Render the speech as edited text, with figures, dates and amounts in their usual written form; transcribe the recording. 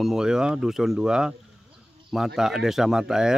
Mulyo, Dusun 2, Desa Mata Air.